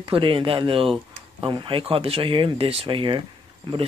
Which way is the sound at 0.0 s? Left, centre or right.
Right.